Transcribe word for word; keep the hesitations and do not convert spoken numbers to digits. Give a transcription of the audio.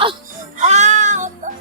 아.